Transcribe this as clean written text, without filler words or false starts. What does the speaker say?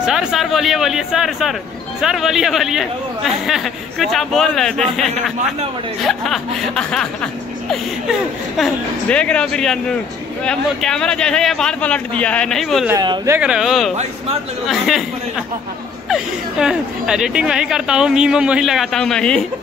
Sir sir बोलिए बोलिए, sir sir sir बोलिए बोलिए, कुछ आप बोल रहे थे। मानना पड़ेगा। देख रहे हो प्रियांशु, कैमरा जैसे ही बाहर पलट दिया है, नहीं बोल रहा है आप, देख रहे हो भाई स्मार्ट लग रहा है। एडिटिंग वही करता हूँ, मीम वही लगाता हूँ मैं ही।